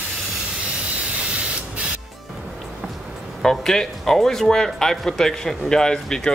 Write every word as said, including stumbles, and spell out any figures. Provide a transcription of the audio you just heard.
Okay, always wear eye protection, guys, because